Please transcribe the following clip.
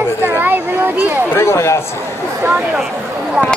Vedere. Prego ragazzi.